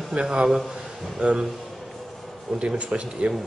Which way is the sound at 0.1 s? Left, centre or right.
Right.